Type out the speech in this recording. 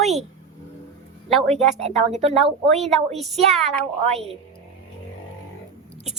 Lawoy guys, ang tawag nito, lawoy, lawoy siya, lawoy.